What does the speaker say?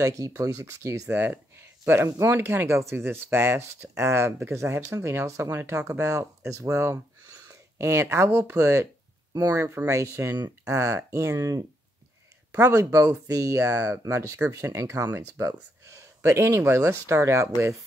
Shaky, please excuse that. But I'm going to kind of go through this fast because I have something else I want to talk about as well. And I will put more information in probably both the my description and comments both. But anyway, let's start out with